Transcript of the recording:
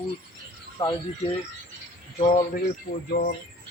চারিদিকে জল দেখে পুরো জল।